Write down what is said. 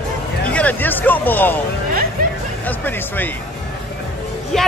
You got a disco ball. That's pretty sweet. Yeah.